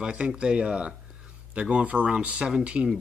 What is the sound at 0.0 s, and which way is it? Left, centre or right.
Speech, centre.